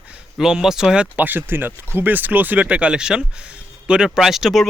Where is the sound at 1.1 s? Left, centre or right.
Right.